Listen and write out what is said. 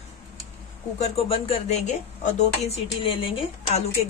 Cooker को बंद कर देंगे और 2-3 सीटी ले लेंगे आलू के।